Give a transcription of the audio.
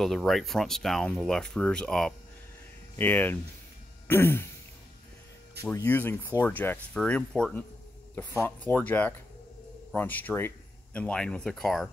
So the right front's down, the left rear's up, and we're using floor jacks. Very important. The front floor jack runs straight in line with the car.